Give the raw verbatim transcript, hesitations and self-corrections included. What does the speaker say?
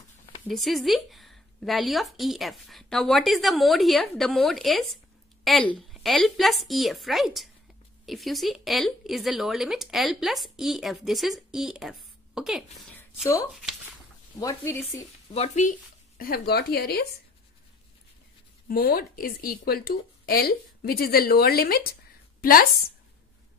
This is the value of E F. Now what is the mode here? The mode is L. L plus E F, right? If you see, L is the lower limit, L plus E F. This is E F. Okay. So what we receive, what we have got here is mode is equal to L, which is the lower limit, plus